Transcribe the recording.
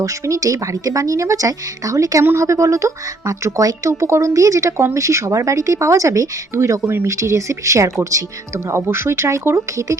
10 মিনিটেই বাড়িতে বানিয়ে নেওয়া যায়, তাহলে কেমন হবে বলো তো? মাত্র কয়েকটা উপকরণ দিয়ে, যেটা কম বেশি সবার বাড়িতেই পাওয়া যাবে, দুই রকমের মিষ্টি রেসিপি শেয়ার করছি। তোমরা অবশ্যই ট্রাই করো, খেতে।